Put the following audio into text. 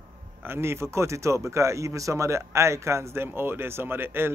I need to cut it up because even some of the icons them out there, some of the